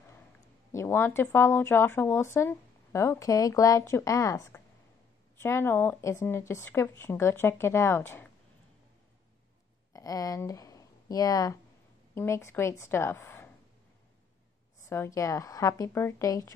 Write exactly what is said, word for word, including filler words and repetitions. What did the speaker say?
You want to follow Joshua Wilson? Okay, glad you asked. Channel is in the description. Go check it out. And yeah, he makes great stuff. So yeah, happy birthday,